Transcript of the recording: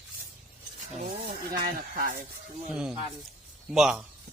โอ้ อีนายน่ะขายมื้อละพัน บ่